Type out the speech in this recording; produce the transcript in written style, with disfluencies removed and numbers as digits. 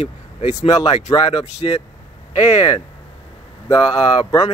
They smell like dried up shit. And the